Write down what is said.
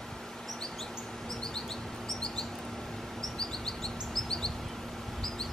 (no speech)